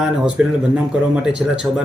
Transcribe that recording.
અને હોસ્પિટલને બદનામ કરવા માટે છેલ્લા 6-12.